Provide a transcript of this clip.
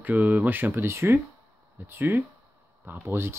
Moi je suis un peu déçu là-dessus, par rapport aux équipes.